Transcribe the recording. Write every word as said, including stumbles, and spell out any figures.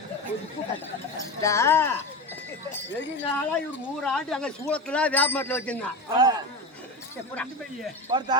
வெகு நாளா இவர் நூறு ஆண்டு அங்க சூளத்துல வேப்பமரத்துல வச்சிருந்தான். பார்த்தா.